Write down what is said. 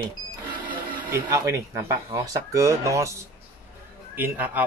In out ini nampak, oh, sucker nose in out.